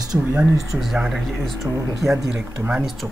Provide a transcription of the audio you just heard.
Yani zitso ngia directement, yani zitso.